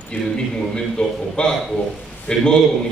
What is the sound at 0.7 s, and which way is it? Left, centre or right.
A man's voice, left.